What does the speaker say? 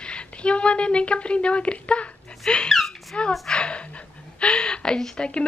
Tem uma neném que aprendeu a gritar. Ela. A gente tá aqui no